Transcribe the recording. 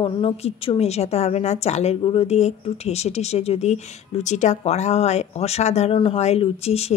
অন্য কিচ্ছু মেশাতে হবে না। চালের গুঁড়ো দিয়ে একটু ঠেসে ঠেসে যদি লুচিটা করা হয়, অসাধারণ হয় লুচি।